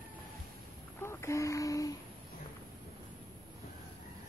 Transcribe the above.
Okay.